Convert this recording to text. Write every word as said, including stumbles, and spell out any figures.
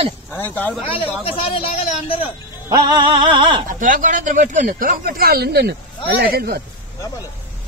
తోక కూడా ఇద్దరు పట్టుకోండి, తోక పెట్టుకోవాలి. ఉండండి, మళ్ళీ అటు వెళ్ళిపోతుంది.